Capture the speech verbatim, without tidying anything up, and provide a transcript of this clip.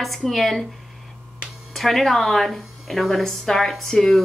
Skin, turn it on, and I'm gonna start to